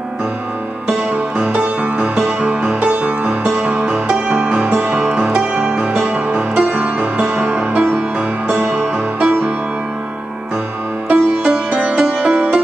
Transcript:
(no speech)